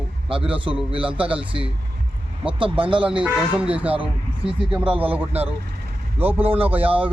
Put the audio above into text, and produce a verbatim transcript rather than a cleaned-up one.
నబీరసూలు వీళ్ళంతా కలిసి మొత్తం బండలన్నీ ధ్వంసం చేసినారు. సీసీ కెమెరాలు వలగొట్టినారు. లోపల ఉన్న ఒక యాభై.